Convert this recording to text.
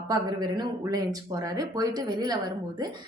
அப்பா விறுவிறுன்னு உள்ளே எழுந்துச்சு போகிறாரு. போயிட்டு வெளியில் வரும்போது